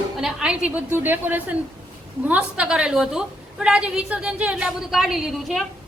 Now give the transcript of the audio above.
અને અહીંથી બધું ડેકોરેશન મસ્ત કરેલું હતું, પણ આજે વિસર્જન છે એટલે આ બધું કાઢી લીધું છે.